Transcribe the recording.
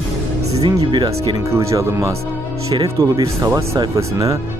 Sizin gibi bir askerin kılıcı alınmaz. Şeref dolu bir savaş sayfasını